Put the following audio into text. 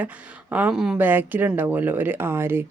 ആ ബാക്കിലുണ്ടാവുമല്ലോ ഒരു ആര്.